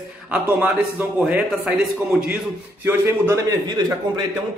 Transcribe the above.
A tomar a decisão correta, sair desse comodismo. Se hoje vem mudando a minha vida, já comprei até um